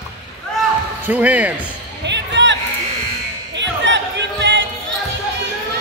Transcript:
Two hands. Hands up. Hands up, defense.